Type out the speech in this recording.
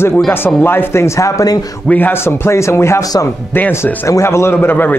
We got some live things happening. We have some plays and we have some dances and we have a little bit of everything.